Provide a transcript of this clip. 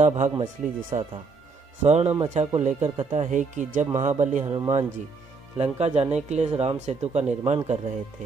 भाग मछली जैसा था। स्वर्णमछा को लेकर कथा है कि जब महाबली हनुमान जी लंका जाने के लिए राम सेतु का निर्माण कर रहे थे।